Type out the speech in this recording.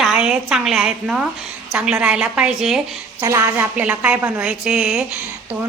आहेत, चांगले आहेत ना? चांगलं राहायला पाहिजे. चला, आज आपल्याला काय बनवायचे? तो.